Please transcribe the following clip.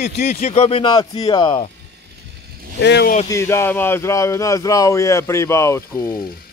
Čiči kombinacija. Evo ti dama zdravje, na zdravje pri Bavtku.